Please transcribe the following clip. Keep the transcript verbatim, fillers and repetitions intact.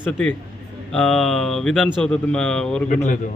ಸತಿ ಆ, ವಿಧಾನಸೌಧದ ವರೆಗೂ.